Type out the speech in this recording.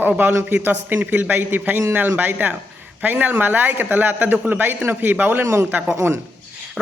বাউলুন ফি তাসতিন feel বাইতি final মালাইকাতা লা তাদখুলু বাইতান ফি বাউলিন মুনতাকুন।